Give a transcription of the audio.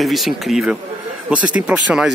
Serviço incrível. Vocês têm profissionais.